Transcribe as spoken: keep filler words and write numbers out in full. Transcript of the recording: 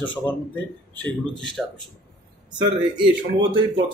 সবার মধ্যে সেগুলো দৃষ্টি আকর্ষণ। স্যার, এ সম্ভবত এই প্রথম।